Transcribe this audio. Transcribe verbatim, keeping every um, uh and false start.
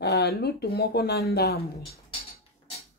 uh, lutu moko na ndambo.